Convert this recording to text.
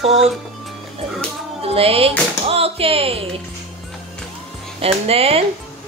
Hold the leg. Okay. And then.